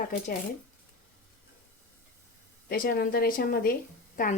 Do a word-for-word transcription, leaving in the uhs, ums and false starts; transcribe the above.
टाकायचे आहेत. त्याच्यानंतर याच्यामध्ये कांदा.